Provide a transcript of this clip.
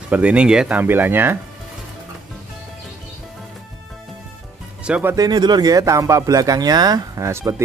Seperti ini nggih tampilannya. Seperti ini dulur nggih tampak belakangnya. Nah, seperti